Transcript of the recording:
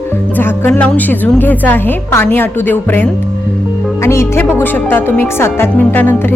झाकण लावून शिजवून घ्यायचं आहे पाणी आटू देऊपर्यंत. आणि इथे बघू शकता तुम्ही, एक 7-8 मिनिटानंतर.